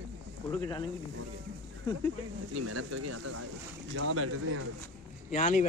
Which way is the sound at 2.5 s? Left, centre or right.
Right.